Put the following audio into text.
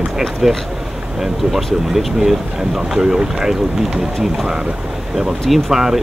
Echt weg. En toen was het helemaal niks meer. En dan kun je ook eigenlijk niet meer teamvaren. Ja, want teamvaren